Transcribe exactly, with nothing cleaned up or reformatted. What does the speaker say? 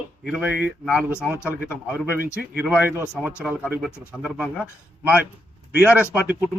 ఇరవై నాలుగు సంవత్సరాల క్రితం ఆవిర్భవించి ఇరవై ఐదో సంవత్సరాలకు అడుగుపెడుతున్న సందర్భంగా మా బీఆర్ఎస్ పార్టీ కుటుంబ.